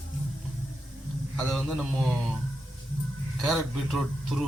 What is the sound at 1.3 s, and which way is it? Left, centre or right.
Speech, centre.